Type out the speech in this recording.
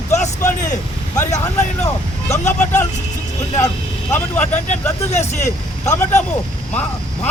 దోసుకొని మరి ఆన్లైన్లో దొంగ పట్టాలు సృష్టించుకున్నాడు. కాబట్టి వాటంటే రద్దు చేసి టమటము.